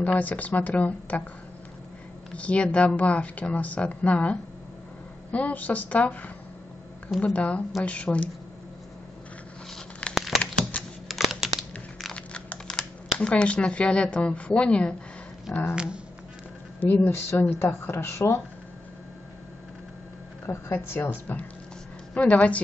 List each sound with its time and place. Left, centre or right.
0.0 s speech: left
2.3 s speech: centre
7.3 s speech: centre
10.1 s a sound: centre
10.8 s computer keyboard: centre
11.1 s a sound: centre
12.1 s speech: centre
15.7 s speech: centre
16.8 s speech: left
20.4 s speech: left